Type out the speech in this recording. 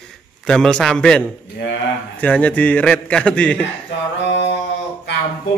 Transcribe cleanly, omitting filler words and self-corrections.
Damel samben. Ya. Hanya di red kan di. Nek cara kampung.